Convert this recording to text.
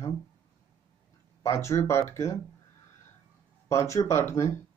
हम पांचवें पाठ में।